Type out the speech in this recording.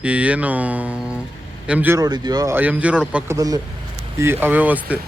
ಈ ಏನು MG road ಇದೆಯೋ ಆ MG road ಪಕ್ಕದಲ್ಲಿ ಈ ಅವ್ಯವಸ್ಥೆ.